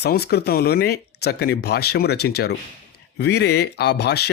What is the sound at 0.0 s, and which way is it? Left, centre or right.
Speech, left.